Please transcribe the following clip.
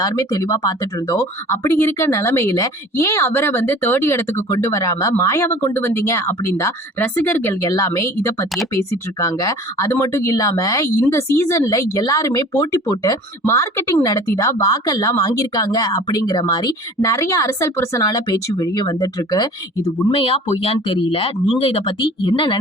எல்லாருமே தெளிவா பார்த்துட்டு இருந்தோம். அப்படி இருக்க நிலைமையில ஏன் அவரை வந்து தேர்ட் இடத்துக்கு கொண்டு வராம மாயாவை கொண்டு வந்தீங்க அப்படின்னு தான் ரசிகர்கள் எல்லாமே இத பத்தியே பேசிட்டு இருக்காங்க. அது மட்டும் இல்லாம இந்த சீசன்ல எல்லாருமே போட்டி போட்டு மார்க்கெட்டிங் நடத்தி தான் வாக்கெல்லாம் வாங்கியிருக்காங்க அப்படிங்கிற மாதிரி நிறைய அரசல் புரசனால பேச்சு வெளியே வந்துட்டு இருக்கு. இது உண்மையா பொய்யான்னு தெரியல. நீங்க இத பத்தி என்ன